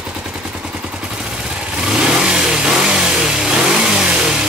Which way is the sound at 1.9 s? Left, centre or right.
Centre.